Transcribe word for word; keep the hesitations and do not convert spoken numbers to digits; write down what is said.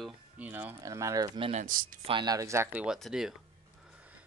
You know, in a matter of minutes, find out exactly what to do.